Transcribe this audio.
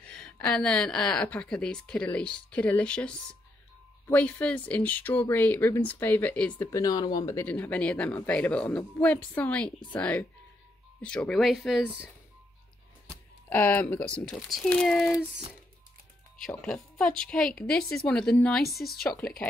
And then a pack of these Kiddelicious wafers in strawberry. Ruben's favourite is the banana one, but they didn't have any of them available on the website. So the strawberry wafers. We've got some tortillas, chocolate fudge cake. This is one of the nicest chocolate cakes.